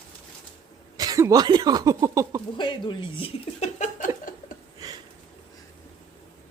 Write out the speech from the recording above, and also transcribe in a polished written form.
뭐 하냐고. 뭐에 놀리지?